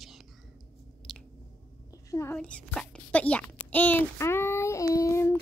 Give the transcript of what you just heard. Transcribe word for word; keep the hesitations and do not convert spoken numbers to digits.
If you're not already subscribed. But yeah, and I am.